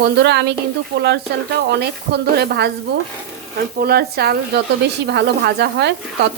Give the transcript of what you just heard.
বন্ধুরা, আমি কিন্তু পোলার চালটা অনেকক্ষণ ধরে ভাজবো, কারণ পোলার চাল যত বেশি ভালো ভাজা হয় তত